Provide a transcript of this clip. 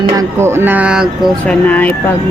Nagkusa na ay pag.